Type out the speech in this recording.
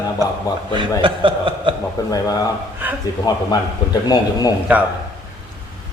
บอกเพิ่นไว้ บอกเพิ่นไว้ว่าสิไปฮอดประมาณเพิ่นจักโมงจักโมง ครับ